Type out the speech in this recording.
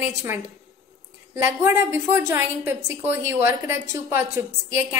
Management. Laguarta, before joining PepsiCo, he worked at Chupa Chups, a